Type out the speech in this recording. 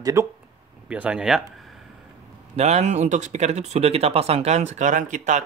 Jeduk biasanya ya. Dan untuk speaker itu sudah kita pasangkan, sekarang kita